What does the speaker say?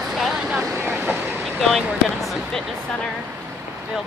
Skyline down here, and if we keep going, we're going to have a fitness center available.